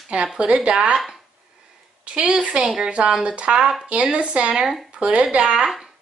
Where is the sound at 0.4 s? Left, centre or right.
Centre.